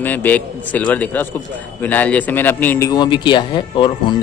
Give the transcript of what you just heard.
में back silver दिख रहा है उसको विनाइल जैसे मैंने अपनी इंडिगो में भी किया है और होंडा।